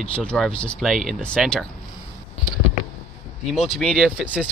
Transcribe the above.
Digital driver's display in the center. The multimedia system.